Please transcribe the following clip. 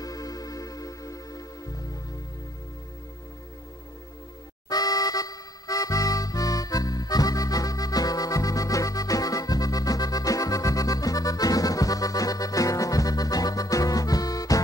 (no speech)